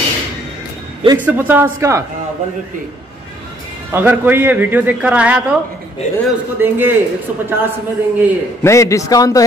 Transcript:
150 का? हाँ, 150। अगर कोई ये वीडियो देखकर आया तो? अरे उसको देंगे, 150 में देंगे ये। नहीं, डिस्काउंट तो।